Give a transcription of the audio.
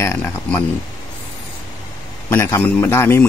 นะครับ มันยังทำมันได้ไม่เหมือน